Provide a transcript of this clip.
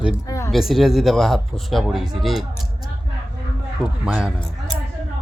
বেশি যে দেখো হাত ফুসকা পড়ে গেছি রে, খুব মায়া না।